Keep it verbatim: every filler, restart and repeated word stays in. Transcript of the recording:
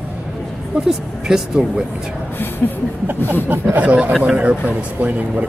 What is pistol whipped? So I'm on an airplane explaining what it